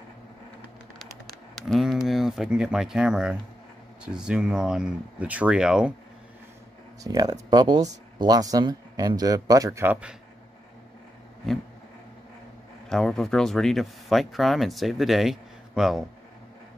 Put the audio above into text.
And if I can get my camera to zoom on the trio. So yeah, that's Bubbles, Blossom, and Buttercup. Yep. Powerpuff Girls ready to fight crime and save the day. Well,